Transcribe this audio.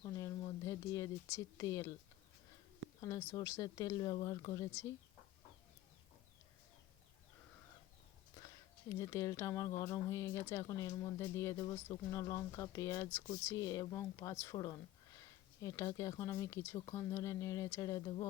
এখন এর মধ্যে দিয়ে দিচ্ছি তেল। এখানে সর্ষের তেল ব্যবহার করেছি। এই যে তেলটা আমার গরম হয়ে গেছে, এখন এর মধ্যে দিয়ে দেবো শুকনো লঙ্কা, পেঁয়াজ কুচি এবং পাঁচফোড়ন। এটাকে এখন আমি কিছুক্ষণ ধরে নেড়ে চেড়ে দেবো।